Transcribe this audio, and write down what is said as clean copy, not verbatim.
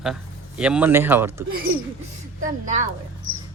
હા, એમ મને નહીં આવડતું. તો ના આવડે.